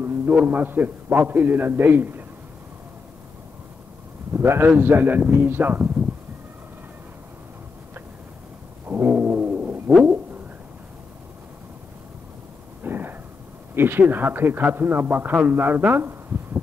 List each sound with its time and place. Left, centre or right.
0.0 s a sound: right
0.5 s a man's voice: right
4.3 s a man's voice: right
8.8 s cat: right
12.8 s a sound: right
13.7 s a man's voice: right